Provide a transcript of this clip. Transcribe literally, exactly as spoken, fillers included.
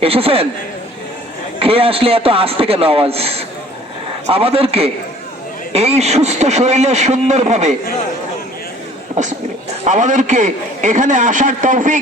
এসেছেন? খেয়ে আসলে এত আসতে কেন আওয়াজ? আমাদেরকে এই সুস্থ শরীরে সুন্দরভাবে আমাদেরকে এখানে আসার তৌফিক।